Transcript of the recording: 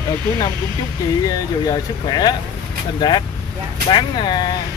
Rồi cuối năm cũng chúc chị dồi dào sức khỏe, thành đạt, bán.